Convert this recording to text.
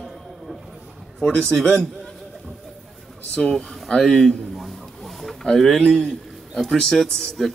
For this event. So I really appreciate the